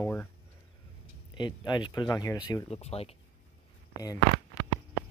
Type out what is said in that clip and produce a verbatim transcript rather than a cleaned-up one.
It I just put it on here to see what it looks like, and.